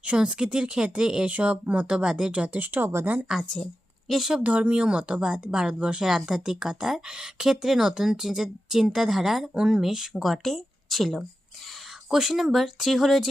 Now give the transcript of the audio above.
সংস্কৃতির ক্ষেত্রে এসব মতবাদের যথেষ্ট অবদান আছে। এসব ধর্মীয় মতবাদ ভারতবর্ষের আধ্যাত্মিকতার ক্ষেত্রে নতুন চিন্তাধারার উন্মেষ ঘটেছিল। কোশ্চেন নাম্বার 3 হলো যে,